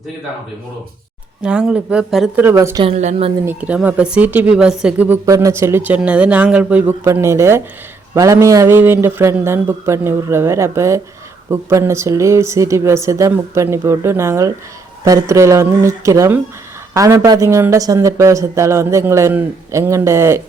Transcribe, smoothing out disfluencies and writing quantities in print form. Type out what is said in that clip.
நாங்கள் இப்போ பருத்துறை பஸ் ஸ்டாண்ட்லன்னு வந்து நிற்கிறோம். அப்போ சிடிபி பஸ்ஸுக்கு புக் பண்ண சொல்லி சொன்னது. நாங்கள் போய் புக் பண்ணல. வளமையாகவே வேண்டிய ஃப்ரெண்ட் தான் புக் பண்ணி விட்றவர். அப்போ புக் பண்ண சொல்லி சிடிபி பஸ்ஸு தான் புக் பண்ணி போட்டு நாங்கள் பருத்துறையில் வந்து நிற்கிறோம். ஆனால் பார்த்தீங்கன்னா சந்தர்ப்பவசத்தால் வந்து எங்கண்ட.